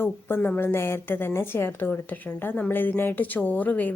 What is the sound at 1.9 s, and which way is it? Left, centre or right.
A woman's voice, left.